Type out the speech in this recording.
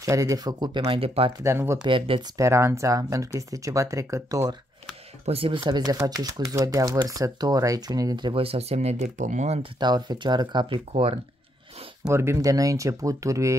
Ce are de făcut pe mai departe, dar nu vă pierdeți speranța, pentru că este ceva trecător. Posibil să aveți de face și cu zodia Vărsător aici, unii dintre voi, sau semne de pământ, Taur, Fecioară, Capricorn. Vorbim de noi începuturi.